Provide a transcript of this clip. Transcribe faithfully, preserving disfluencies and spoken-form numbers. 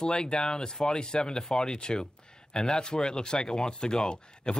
Leg down is forty-seven to forty-two, and that's where it looks like it wants to go. If